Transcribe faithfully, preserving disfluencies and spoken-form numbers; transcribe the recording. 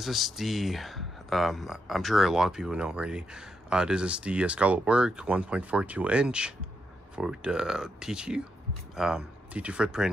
This is the, um, I'm sure a lot of people know already. Uh, this is the Scarlet Work one point four two inch for the T two, um, T two footprint.